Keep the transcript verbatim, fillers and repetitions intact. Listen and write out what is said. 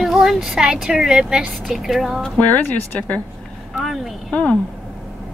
I go inside to rip my sticker off. Where is your sticker? On me. Oh.